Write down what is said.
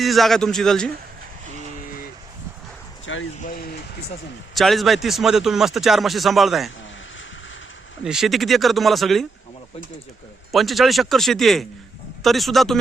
जागा आहे तुमची इथलची? ती 40 बाय 30 असेल. 40 बाय 30 मध्ये तुम्ही मस्त चार म्हशी सांभाळताय. आणि शेती किती एकर तुम्हाला सगळी? आम्हाला 45 एकर आहे. 45 एकर शेती आहे, तरी सुद्धा तुम्ही.